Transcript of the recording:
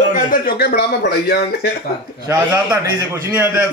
کہندا چک کے پھڑا، میں پھڑائی جان ڈیا۔ شاہ صاحب، تہاڈے حصے کچھ نہیں آیا۔